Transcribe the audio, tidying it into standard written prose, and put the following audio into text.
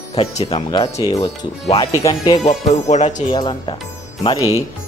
ఖచ్చితంగా చేయవచ్చు. వాటికంటే గొప్పవి కూడా చేయాలంట. మరి.